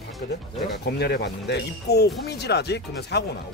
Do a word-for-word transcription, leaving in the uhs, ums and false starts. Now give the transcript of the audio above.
봤거든? 내가 검열해 봤는데 입고 호미질하지? 그러면 사고 나.